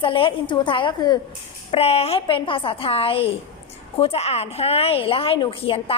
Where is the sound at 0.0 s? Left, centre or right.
Left.